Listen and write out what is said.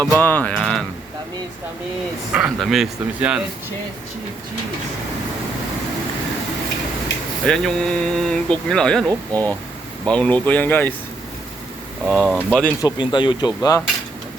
Ba, ayan. Tamis, tamis. Tamis, tamis yan. Cheese, cheese, cheese. Ayan yung cook nila. Ayan, oh. Oh, bagong luto yan, guys. Badin Soup in YouTube, ha?